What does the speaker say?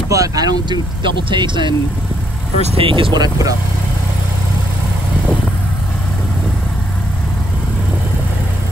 But I don't do double takes, and first take is what I put up.